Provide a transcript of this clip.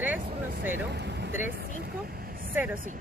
310 3505.